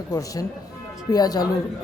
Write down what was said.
করছেন পেঁয়াজ আলুর।